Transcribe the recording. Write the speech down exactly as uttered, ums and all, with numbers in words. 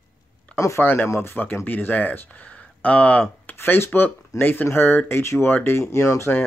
I'm gonna find that motherfucker and beat his ass. Uh, Facebook, Nathan Hurd, H U R D, you know what I'm saying?